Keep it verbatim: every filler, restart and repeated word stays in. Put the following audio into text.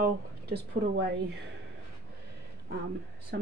I'll just put away um, some.